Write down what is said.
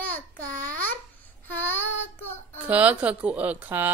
Car, ह को ख, ख को अ खा।